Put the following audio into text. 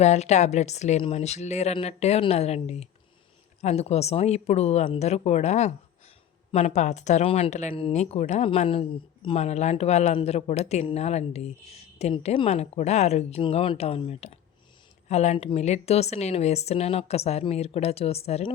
ఇవాళ ట్యాబ్లెట్స్ లేని మనుషులు లేరు అన్నట్టే ఉన్నదండి. అందుకోసం ఇప్పుడు అందరూ కూడా మన పాత తరం వంటలన్నీ కూడా మనలాంటి వాళ్ళందరూ కూడా తినాలండి. తింటే మనకు కూడా ఆరోగ్యంగా ఉంటాం అన్నమాట. అలాంటి మిల్లెట్ దోశ నేను వేస్తున్నాను, ఒక్కసారి మీరు కూడా చూస్తారని.